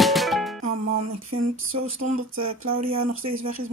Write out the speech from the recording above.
Oh man, ik vind het zo stom dat Claudia nog steeds weg is.